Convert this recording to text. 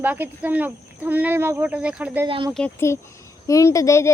બાકી તો તમને થંબનેલમાં ફોટો દેખાડી દેતા, આમાં ક્યાંકથી હિન્ટ દઈ દે.